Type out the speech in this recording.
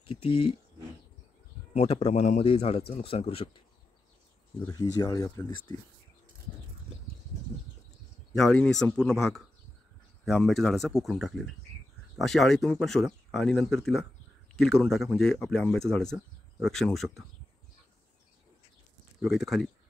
किती मोठ्या प्रमाणामध्ये झाडाचं नुकसान करू शकते. बघा, ही जी आळी आपल्याला दिसते, या आळीने संपूर्ण भाग या आंब्याच्या झाडाचा पोखरून टाकलेला आहे. अशी आळी तुम्ही पण शोधा आणि नंतर तिला किल करून टाका, म्हणजे आपल्या आंब्याच्या झाडाचं रक्षण होऊ शकतं. बघा, इथं खाली.